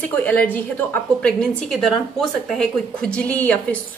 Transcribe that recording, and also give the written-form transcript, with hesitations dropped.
कोई एलर्जी है तो आपको प्रेगनेंसी के दौरान हो सकता है कोई खुजली या फिर